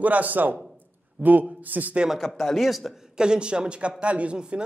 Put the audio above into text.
Configuração do sistema capitalista que a gente chama de capitalismo financeiro.